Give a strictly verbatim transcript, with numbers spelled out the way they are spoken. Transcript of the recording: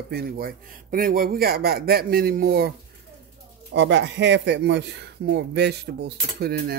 Anyway, but anyway, we got about that many more, or about half that much more vegetables to put in there.